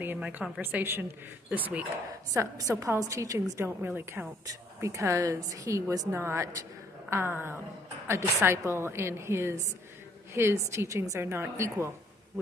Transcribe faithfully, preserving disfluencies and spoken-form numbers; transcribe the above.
In my conversation this week. So, so Paul's teachings don't really count because he was not um, a disciple, and his his teachings are not equal.